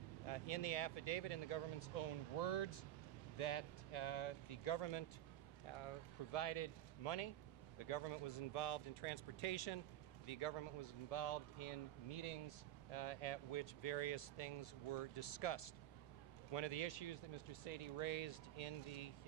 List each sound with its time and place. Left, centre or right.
0.3 s speech: left
5.7 s speech: left